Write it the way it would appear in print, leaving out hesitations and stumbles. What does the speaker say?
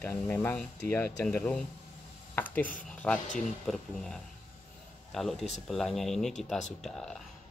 Dan memang dia cenderung aktif, rajin berbunga. Kalau di sebelahnya ini kita sudah